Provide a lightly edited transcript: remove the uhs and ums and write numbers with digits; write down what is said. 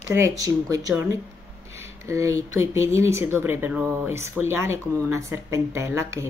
3-5 giorni i tuoi piedini si dovrebbero esfoliare come una serpentella che